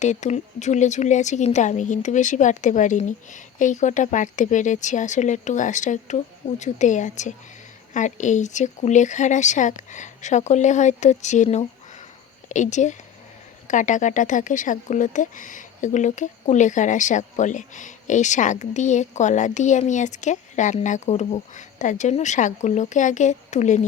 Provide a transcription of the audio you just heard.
তেঁতুল ঝুলে ঝুলে আছে, কিন্তু আমি কিন্তু বেশি পারতে পারিনি, এই কটা পারতে পেরেছি। আসলে একটু গাছটা একটু উঁচুতেই আছে। আর এই যে কুলেখাড়া শাক, সকলে হয়তো চেনো, এই যে কাটা কাটা থাকে শাকগুলোতে, এগুলোকে কুলেখাড়া শাক বলে। এই শাক দিয়ে কলা দিয়ে আমি আজকে রান্না করব। তার জন্য শাকগুলোকে আগে তুলে নিই।